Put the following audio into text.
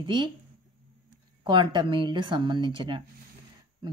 ఇది quantum yield సంబంధించిన.